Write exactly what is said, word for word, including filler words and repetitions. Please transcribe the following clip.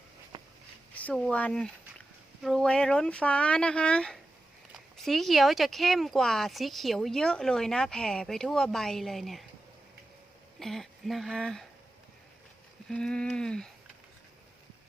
ส่วน รวยล้นฟ้านะคะ สีเขียวจะเข้มกว่าสีเขียวเยอะเลยนะ แผ่ไปทั่วใบเลยเนี่ย นะนะคะ อืม